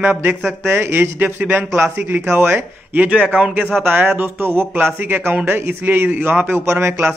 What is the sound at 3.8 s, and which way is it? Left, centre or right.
Speech, right.